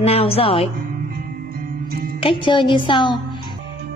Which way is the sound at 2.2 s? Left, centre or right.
Centre.